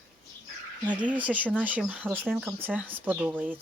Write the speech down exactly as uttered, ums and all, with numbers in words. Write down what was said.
Надіюся, що нашим рослинкам це сподобається.